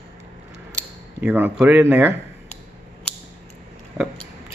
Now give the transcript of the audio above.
You're going to put it in there. Oh.